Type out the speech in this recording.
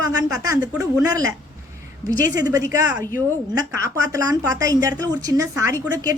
பார்த்தா அந்த கூட உணரல. விஜய் சேதுபதிக்கா ஐயோ உன்னை காப்பாத்தலான்னு பார்த்தா இந்த இடத்துல ஒரு சின்ன சாரி கூட கேட்டு.